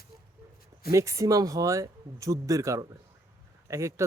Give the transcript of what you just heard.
Maximum হয় যুদ্ধের কারণে। এক একটা।